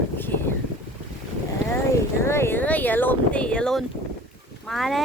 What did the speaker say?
โอเค เอ้ยเอ้ยเอ้ยอย่าลนดิอย่าลน มาแล้